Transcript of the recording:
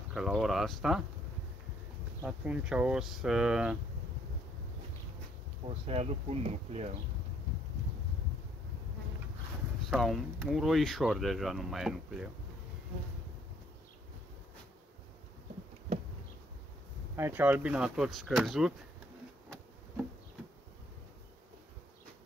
Că la ora asta, atunci o să-i aduc un nucleu. Sau un roișor deja, nu mai e nucleu. Aici albina a tot scăzut.